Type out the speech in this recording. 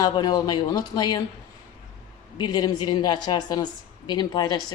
Abone olmayı unutmayın. Bildirim zilini de açarsanız benim paylaştığım